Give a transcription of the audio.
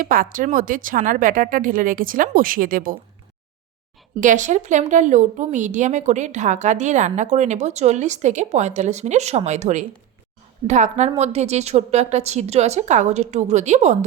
পাত্রের মধ্যে ছানার ব্যাটারটা ঢেলে রেখেছিলাম, বসিয়ে দেব। গ্যাসের ফ্লেমটা লো টু মিডিয়ামে করে ঢাকা দিয়ে রান্না করে নেব 40 থেকে 45 মিনিট সময় ধরে। ঢাকনার মধ্যে যে ছোট্ট একটা ছিদ্র আছে কাগজের টুকরো দিয়ে বন্ধ।